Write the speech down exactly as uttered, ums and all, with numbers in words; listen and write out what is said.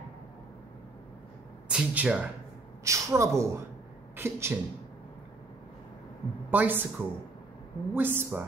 Teacher, trouble, kitchen, bicycle, whisper.